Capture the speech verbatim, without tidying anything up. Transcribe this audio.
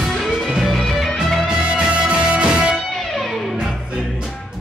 Nothing.